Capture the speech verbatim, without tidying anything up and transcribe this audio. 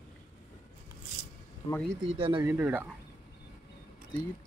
നമുക്ക് ഈ തീറ്റ തന്നെ വീണ്ടും ഇടാം. തീറ്റ.